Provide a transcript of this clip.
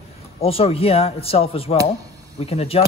Also here itself as well, we can adjust.